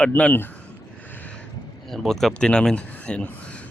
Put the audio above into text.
Adnan. Ayan, boat captain namin. Ayan.